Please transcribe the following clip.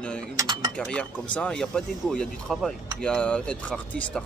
Une carrière comme ça, il n'y a pas d'ego, il y a du travail. Il y a être artiste.